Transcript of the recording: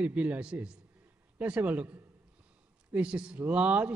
Biliary cyst. Let's have a look. This is large.